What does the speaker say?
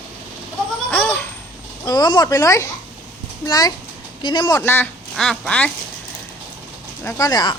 เออ หมดไปเลย ไม่เป็นไร กินให้หมดนะ อ่ะ ไป แล้วก็เดี๋ยว